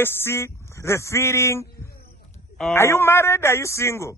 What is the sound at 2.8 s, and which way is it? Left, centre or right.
Speech, left.